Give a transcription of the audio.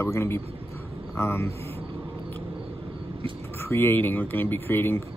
We're going to be creating.